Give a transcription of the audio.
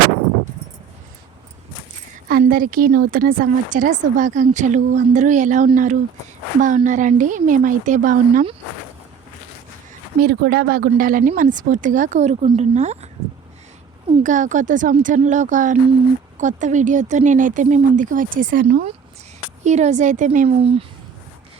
అందరికీ నూతన సంవత్సర శుభాకాంక్షలు. అందరూ ఎలా ఉన్నారు? బాగున్నారండి? మేమైతే బాగున్నాం. మీరు కూడా బాగుండాలని మనస్ఫూర్తిగా కోరుకుంటున్నా. ఇంకా కొత్త సంవత్సరంలో ఒక కొత్త వీడియోతో నేనైతే మీ ముందుకు వచ్చేసాను. ఈరోజైతే మేము